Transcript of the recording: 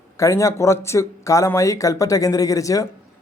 കഴിഞ്ഞ കുറച്ച് കാലമായി കൽപ്പറ്റ കേന്ദ്രീകരിച്ച്